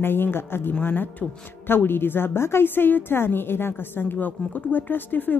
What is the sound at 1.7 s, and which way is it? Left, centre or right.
A woman's voice, left.